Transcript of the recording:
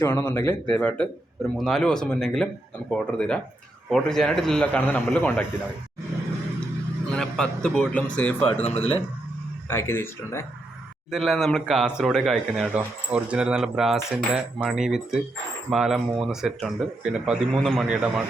വേണമെന്നുണ്ടെങ്കിൽ ദയവായിട്ട് ഒരു 3-4 ദിവസം മുന്നെങ്കിലും നമുക്ക് ഓർഡർ തരാം. ഓർഡർ ചെയ്യാനായിട്ട് ഇതിലെല്ലാം കാണുന്ന നമ്പറിൽ കോൺടാക്ട് ചെയ്താൽ മതി. അങ്ങനെ 10 ബോട്ടിലും സേഫായിട്ട് നമ്മളിതിൽ പാക്ക് ചെയ്ത് വെച്ചിട്ടുണ്ട്. ഇതെല്ലാം നമ്മൾ കാസർഗോഡേക്ക് അയക്കുന്നത് കേട്ടോ. ഒറിജിനൽ നല്ല ബ്രാസിന്റെ മണി വിത്ത് മാല 3 സെറ്റുണ്ട്. പിന്നെ 13 മണിയുടെ.